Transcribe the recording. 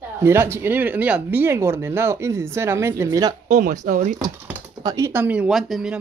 Mira, chiquilín, mira, bien ordenado y sinceramente, mira cómo está ahorita. Ahí también guantes, mira.